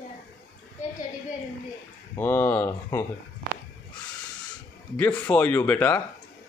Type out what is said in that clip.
Teddy bear ఉంది. Gift for you beta.